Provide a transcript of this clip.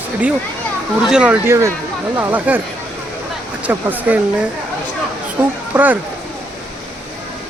செடியும் ஒரிஜினாலிட்டியாகவே இருக்குது. நல்லா அழகாக இருக்குது. பச்சை பசேல்னு சூப்பராக இருக்குது.